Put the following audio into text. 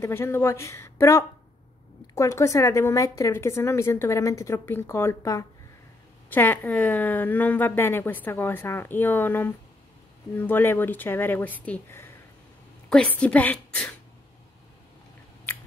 Facendo voi, però qualcosa la devo mettere perché sennò mi sento veramente troppo in colpa. Cioè, non va bene questa cosa. Io non volevo ricevere questi pet.